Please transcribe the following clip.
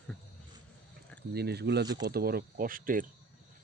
জিনিসগুলো যে কত বড় কষ্টের।